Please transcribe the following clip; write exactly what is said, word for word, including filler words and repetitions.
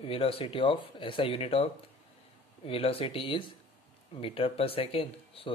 Velocity of S I unit of velocity is meter per second. So.